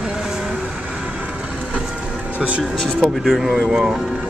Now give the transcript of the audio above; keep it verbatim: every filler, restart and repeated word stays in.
So she, she's probably doing really well.